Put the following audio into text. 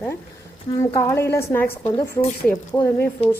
காலையில் ஸ்நாக்ஸ்க்கு வந்து ஃப்ரூட்ஸ், எப்போதுமே ஃப்ரூட்ஸ்.